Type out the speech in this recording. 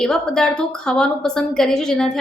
એવા પદાર્થો ખાવાનું પસંદ કરીએ છીએ જેનાથી.